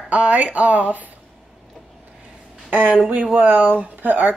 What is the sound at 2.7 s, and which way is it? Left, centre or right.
Speech, right.